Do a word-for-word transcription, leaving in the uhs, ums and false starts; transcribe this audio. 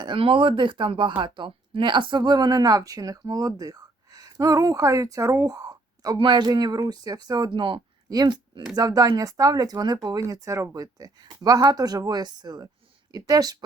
Молодих там багато, не особливо ненавчених молодих. Ну, рухаються, рух, обмежені в русі, все одно. Їм завдання ставлять, вони повинні це робити. Багато живої сили. І теж.